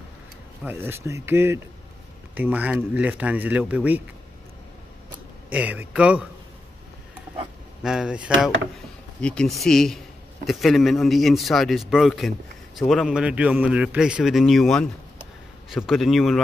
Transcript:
Right, that's no good. I think my left hand is a little bit weak. There we go. Now that's out, you can see the filament on the inside is broken. So what I'm going to do, I'm going to replace it with a new one. So I've got a new one right.